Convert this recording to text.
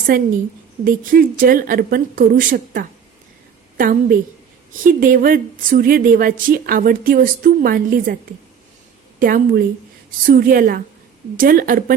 देखील जल अर्पण करू शकता. तांबे ही सूर्यदेवाची आवडती वस्तू मानली जाते, त्यामुळे सूर्याला जल अर्पण.